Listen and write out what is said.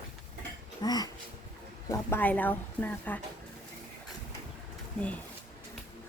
รอบบ่ายแล้วนะคะ นี่